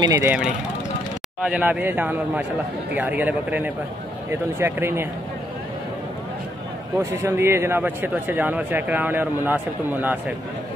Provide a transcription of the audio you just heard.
नहीं देवनी। जनाब ये जानवर माशाअल्लाह तैयारी वाले बकरे ने पर ये तुम चेक रही ने। कोशिश होंगी है जनाब अच्छे तो अच्छे जानवर चेक कराने और मुनासिब तो मुनासिब।